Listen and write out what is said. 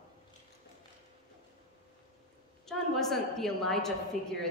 John wasn't the Elijah figure.